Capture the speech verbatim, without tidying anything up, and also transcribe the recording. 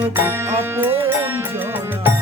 আপন জনা।